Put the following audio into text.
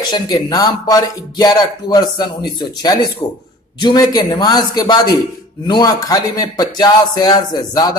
action के नाम पर 11 अक्टूबर सन 1946 को जुमे के नमाज के बाद ही नोआखाली में 50,000 से ज्यादा